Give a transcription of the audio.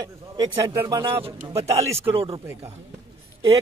एक सेंटर बना 42 करोड़ रुपए का। एक।